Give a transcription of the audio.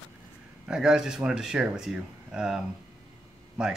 Alright guys, just wanted to share with you my